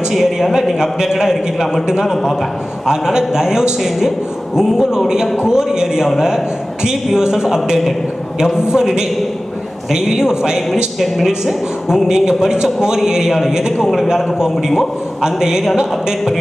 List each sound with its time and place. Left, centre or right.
0.1 s a man's voice: centre